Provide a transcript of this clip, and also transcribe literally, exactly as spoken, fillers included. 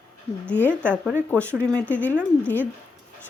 দিয়ে তারপরে কসুরি মেথি দিলাম, দিয়ে।